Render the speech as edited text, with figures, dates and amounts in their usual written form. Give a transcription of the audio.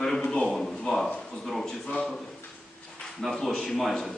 Перебудовано два оздоровчі заклади на площі майже